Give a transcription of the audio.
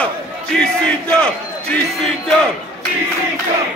GC Dub! GC Dub! GC Dub!